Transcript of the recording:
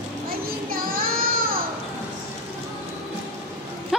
我見到。